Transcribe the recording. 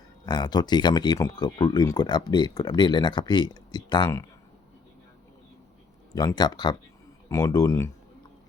โทษทีครับเมื่อกี้ผมเกือบลืมกดอัปเดต กดอัปเดตเลยนะครับพี่ติดตั้ง ย้อนกลับครับ โมดูล